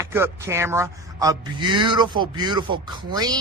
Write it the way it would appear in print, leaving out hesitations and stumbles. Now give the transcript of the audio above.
Backup camera, a beautiful, beautiful, clean.